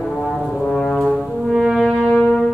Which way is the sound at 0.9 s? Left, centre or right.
Centre.